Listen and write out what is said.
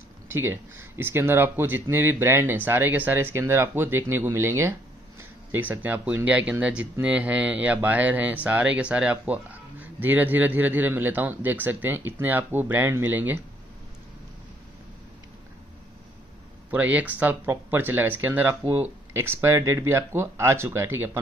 ठीक है। इसके अंदर आपको जितने भी ब्रांड हैं सारे के सारे इसके अंदर आपको देखने को मिलेंगे। देख सकते हैं आपको इंडिया के अंदर जितने हैं या बाहर हैं सारे के सारे आपको धीरे धीरे धीरे धीरे मैं लेता हूँ। देख सकते हैं इतने आपको ब्रांड मिलेंगे, पूरा एक साल प्रॉपर चलेगा। इसके अंदर आपको एक्सपायर डेट भी आपको आ चुका है, ठीक है।